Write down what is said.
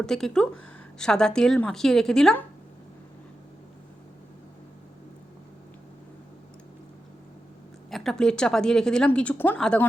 থেকে একটু সাদা তেল মাখিয়ে রেখে দিলাম। একটা প্লেট চাপা দিয়ে রেখে দিলাম কিছুক্ষণ, আধা ঘন্টা।